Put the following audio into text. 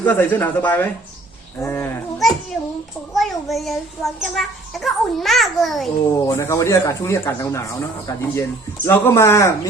ก็ใส่เสื้อหนาวสบายไหม ผมก็อยู่บนเรือฟองใช่ไหมแล้วก็อุ่นมากเลย โอ้นะครับวันนี้อากาศช่วงนี้อากาศหนาวๆเนาะอากาศเย็นๆเราก็มามี